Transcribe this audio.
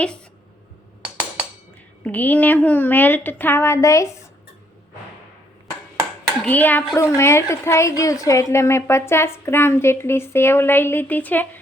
ઘીને હું મેલ્ટ થવા દઈશ. ઘી આપણું મેલ્ટ થઈ ગયું છે એટલે મેં 50 ગ્રામ જેટલી સેવ લઈ લીધી છે.